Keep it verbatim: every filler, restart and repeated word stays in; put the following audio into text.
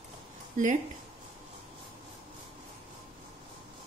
Let.